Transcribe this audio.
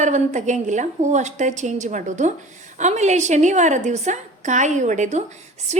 ಒಂದು ತೆಗಿಯಂಗಿಲ್ಲ, ಹೂವು ಅಷ್ಟೇ ಚೇಂಜ್ ಮಾಡೋದು. ಆಮೇಲೆ ಶನಿವಾರ ದಿವಸ ಕಾಯಿ ಒಡೆದು.